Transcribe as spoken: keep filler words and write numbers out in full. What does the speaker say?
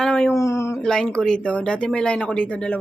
Ano yung line ko rito? Dati may line ako dito, dalawa.